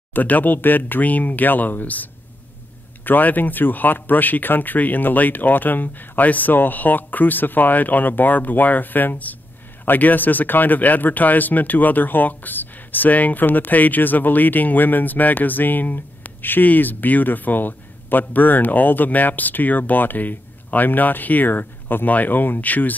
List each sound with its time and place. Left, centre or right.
0.1 s speech: left
3.1 s speech: left